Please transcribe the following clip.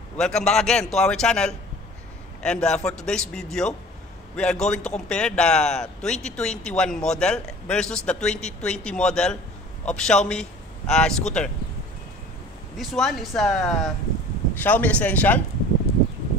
Welcome back again to our channel. And for today's video, we are going to compare the 2021 model versus the 2020 model of Xiaomi scooter. This one is a Xiaomi Essential.